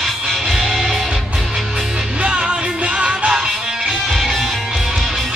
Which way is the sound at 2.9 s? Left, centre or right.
Right.